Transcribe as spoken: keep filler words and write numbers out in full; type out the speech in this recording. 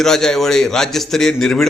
राज आयवळे राज्यस्तरीय निर्भीड.